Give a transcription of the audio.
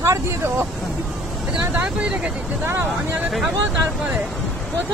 হাড় দিয়ে দেবো, এখানে দাঁড় করিয়ে রেখেছি যে দাঁড়াও আমি আগে খাবো তারপরে।